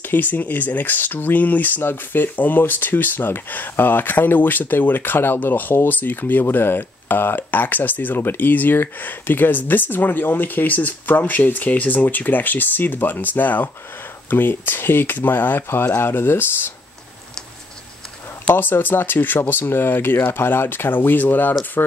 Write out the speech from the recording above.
Casing is an extremely snug fit, almost too snug. I kind of wish that they would have cut out little holes so you can be able to access these a little bit easier, because this is one of the only cases from Shades Cases in which you can actually see the buttons. Now, let me take my iPod out of this. Also, it's not too troublesome to get your iPod out. Just kind of weasel it out at first.